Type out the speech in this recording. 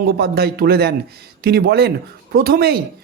গঙ্গোপাধ্যায় তুলে দেন। তিনি বলেন, প্রথমেই